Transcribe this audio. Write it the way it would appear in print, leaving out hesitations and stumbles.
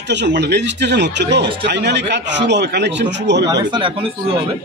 মানে রেজিস্ট্রেশন হচ্ছে তো, ফাইনালি কাজ শুরু হবে, কানেকশন শুরু হবে কবে? কানেকশন এখনই শুরু হবে।